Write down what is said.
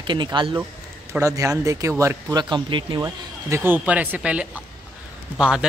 के निकाल लो, थोड़ा ध्यान दे के, वर्क पूरा कंप्लीट नहीं हुआ है। तो देखो ऊपर ऐसे पहले बादल।